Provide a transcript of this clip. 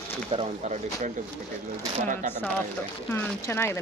ಈ ಥರ ಒಂಥರ ಡಿಫ್ರೆಂಟ್ ಮೆಟೀರಿಯಲ್, ಇದು ಕಾಟನ್ ಥರ ಇದೆ. ಚೆನ್ನಾಗಿದೆ.